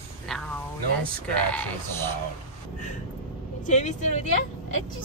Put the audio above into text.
No, No scratches allowed. 재밌어, 로디야? 아쭈.